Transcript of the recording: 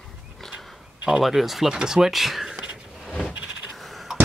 All I do is flip the switch.